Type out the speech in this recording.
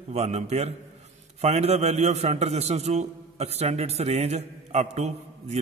1 ampere. Find the value of shunt resistance to extend its range up to.